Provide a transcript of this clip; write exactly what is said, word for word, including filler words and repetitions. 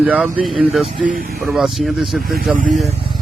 پنجاب دی انڈسٹری پرواسیاں دے سر تے چلدی ہے۔